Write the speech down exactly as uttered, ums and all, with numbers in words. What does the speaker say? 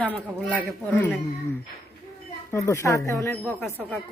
জামা কাপড় লাগে পরনে। হুম, হুম। অভ্যাস লাগে। তাতে অনেক বকাসকা।